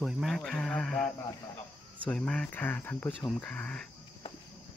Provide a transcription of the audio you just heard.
สวยมากค่ะ สวยมากค่ะท่านผู้ชมค่ะ